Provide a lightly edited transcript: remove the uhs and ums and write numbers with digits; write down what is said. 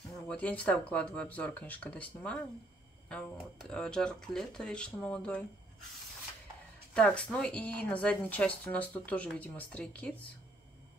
Вот, я не всегда выкладываю обзор, конечно, когда снимаю. Вот. Джаред Лето вечно молодой. Так, ну и на задней части у нас тут тоже, видимо, Stray Kids.